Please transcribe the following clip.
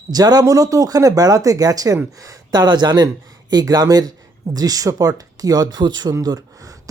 যারা মূলত ওখানে বেড়াতে গেছেন তারা জানেন এই গ্রামের দৃশ্যপট কি অদ্ভুত সুন্দর।